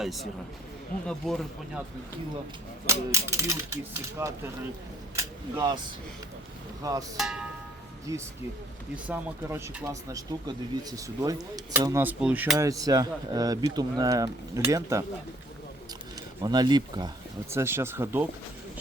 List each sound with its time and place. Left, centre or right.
0.0 s speech: centre
2.8 s speech: centre
6.8 s speech: centre
7.2 s speech: centre
8.1 s speech: centre
16.4 s speech: centre